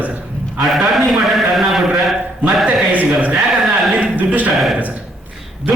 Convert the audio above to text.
ಆ turning button turn ಆಗ್ಬಿಟ್ರೆ ಮತ್ತೆ ಕೈ ಸಿಗಲ್ಲ ಸರ್. ಯಾಕಂದ್ರೆ ಅಲ್ಲಿ ದುಡ್ಡು ಸ್ಟಾರ್ಟ್ ಆಗುತ್ತೆ ಸರ್.